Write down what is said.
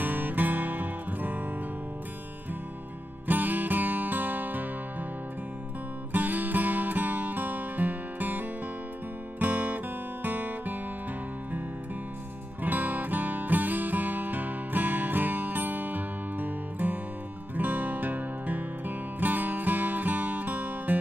(no speech)